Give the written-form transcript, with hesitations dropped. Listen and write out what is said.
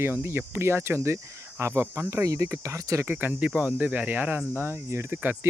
வந்து எப்படியாச்சும் வந்து அவள் பண்ணுற இதுக்கு டார்ச்சருக்கு கண்டிப்பாக வந்து வேறு யாராக இருந்தால் எடுத்து கத்தி.